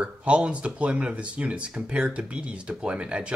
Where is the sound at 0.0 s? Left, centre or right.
Centre.